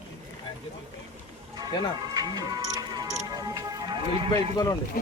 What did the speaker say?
ఓకేనా? ఇటు కొలండి.